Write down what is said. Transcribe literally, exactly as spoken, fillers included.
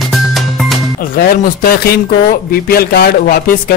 गैर मुस्तहिकीन को B P L card वापस।